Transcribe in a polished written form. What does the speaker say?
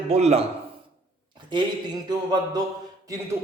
বললাম এই তিনটে উপপাদ্য কিন্তু।